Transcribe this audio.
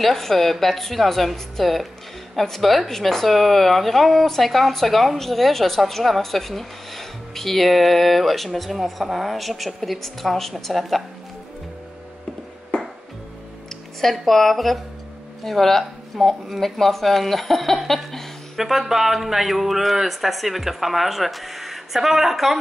L'œuf battu dans un petit bol, puis je mets ça environ 50 secondes, je dirais. Je le sors toujours avant que ce soit fini. Puis, ouais, j'ai mesuré mon fromage, puis je coupe des petites tranches, je mets ça là-dedans. Sel, poivre. Et voilà, mon McMuffin. Je mets pas de beurre ni de mayo, là, c'est assez avec le fromage. Ça peut avoir l'air con.